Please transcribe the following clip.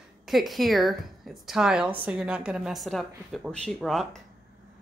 Kick here, it's tile, so you're not going to mess it up if it were sheetrock.